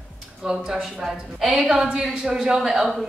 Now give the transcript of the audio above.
Rood tasje buiten doen. En je kan natuurlijk sowieso bij elke